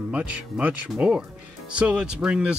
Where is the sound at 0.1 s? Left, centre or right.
Right.